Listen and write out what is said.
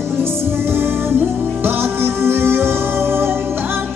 Bakit ngayon?